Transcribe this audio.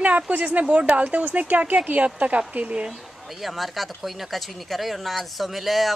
आपको जिसने वोट डालते हैं उसने क्या क्या किया अब तक आपके लिए? भैया हमारे का तो कोई ना कछु नहीं करे और ना सो मिले।